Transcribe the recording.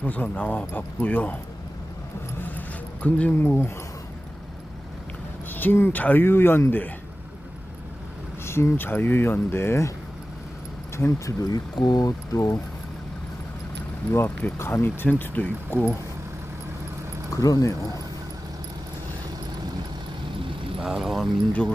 그래서 나와 봤고요. 근데 뭐 신자유연대 텐트도 있고 또 요 앞에 간이 텐트도 있고 그러네요. 나라와 민족을.